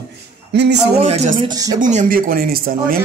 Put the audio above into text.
Mimi sioni haja. Hebu niambie kwa nini, Stano?